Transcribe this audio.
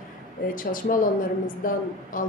Çalışma alanlarımızdan.